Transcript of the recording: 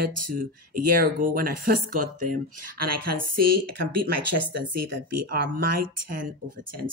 To a year ago when I first got them, and I can beat my chest and say that they are my 10 over 10.